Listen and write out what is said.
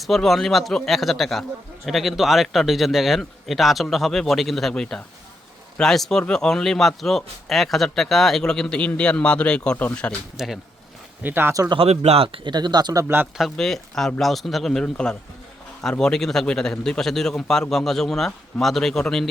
পড়বে অনলি মাত্র 1000 টাকা। এটা কিন্তু আরেকটা ডিজাইন দেখেন, এটা আঁচলটা হবে, বডি কিন্তু থাকবে এটা। প্রাইস পড়বে অনলি মাত্র 1000 টাকা। এগুলো কিন্তু ইন্ডিয়ান মাদুরাই কটন শাড়ি। দেখেন এটা আঁচলটা হবে ব্ল্যাক, এটা কিন্তু আঁচলটা ব্ল্যাক থাকবে, আর ব্লাউজ কিন্তু থাকবে মেরুন কালার, আর বডি কিন্তু থাকবে এটা। দেখেন দুই পাশে দুই রকম পার, গঙ্গা যমুনা, মাদুরাই কটন।